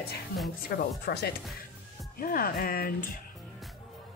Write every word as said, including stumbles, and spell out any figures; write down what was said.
More scribble across it. Yeah, and.